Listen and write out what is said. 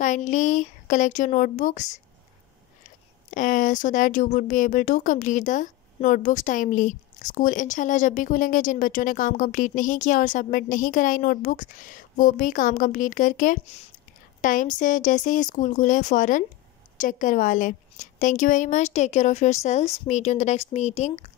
Kindly collect your notebooks so that you would be able to complete the notebooks timely. School इंशाल्लाह जब भी खुलेंगे, जिन बच्चों ने काम कंप्लीट नहीं किया और सबमिट नहीं कराई नोटबुक्स, वो भी काम कंप्लीट करके टाइम से जैसे ही स्कूल खुले फ़ौरन चेक करवा लें। Thank you very much. Take care of yourselves. Meet you in the next meeting.